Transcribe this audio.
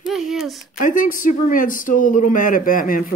Yeah, he is. I think Superman's still a little mad at Batman for